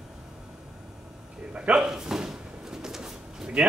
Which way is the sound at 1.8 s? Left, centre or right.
Centre.